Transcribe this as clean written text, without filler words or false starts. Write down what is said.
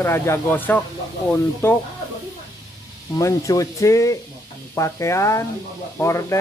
Raja Gosok untuk mencuci pakaian horden.